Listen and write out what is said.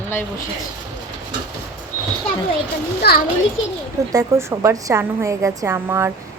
বসেছি। তো দেখো সবার চান হয়ে গেছে, আমার।